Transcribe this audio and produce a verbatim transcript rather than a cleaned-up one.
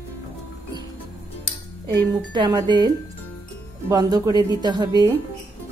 এই মুখটা আমাদের বন্ধ করে দিতে হবে।